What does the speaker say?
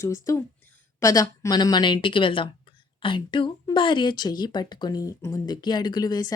చూస్తూ, పద మనం మన ఇంటికి వెళ్దాం అంటూ భార్య చెయ్యి పట్టుకుని ముందుకి అడుగులు వేశాడు.